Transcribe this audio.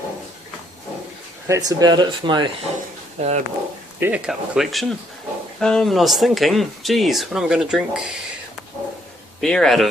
That's about it for my beer cup collection. And I was thinking, geez, what am I going to drink beer out of?